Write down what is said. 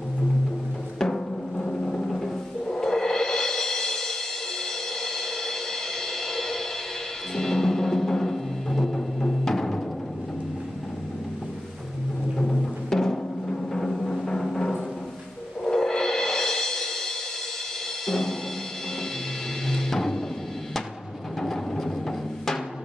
(no speech)